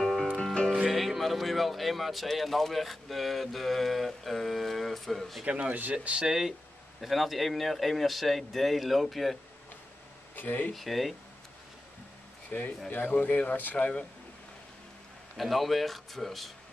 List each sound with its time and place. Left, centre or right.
0.0 s music: centre
0.8 s speech: centre
5.4 s speech: right
6.2 s speech: centre
10.3 s speech: left
10.7 s speech: centre
12.4 s speech: left
15.3 s speech: centre